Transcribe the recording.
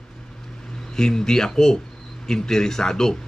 Hindi ako interesado.